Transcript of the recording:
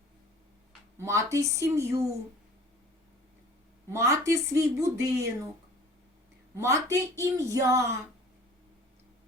Мати сім'ю, мати свій будинок, мати ім'я.